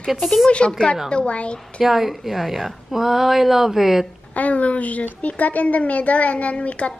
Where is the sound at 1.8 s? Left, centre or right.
Centre.